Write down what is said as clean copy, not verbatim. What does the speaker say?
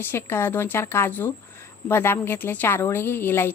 2-4 काजू बदाम घेतले, चारोळे, इलायची.